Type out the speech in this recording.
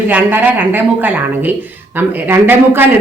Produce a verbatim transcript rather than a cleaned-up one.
രണ്ടര രണ്ടേ മുക്കാലാണെങ്കിൽ രണ്ടേ മുക്കാൽ.